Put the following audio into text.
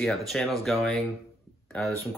See how the channel's going. There's some